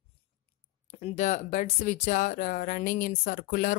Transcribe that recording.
The beds which are running in circular